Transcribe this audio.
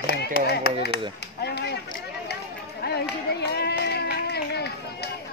Oke, gitu. Ayo, ayo. Ayo, hiji deui.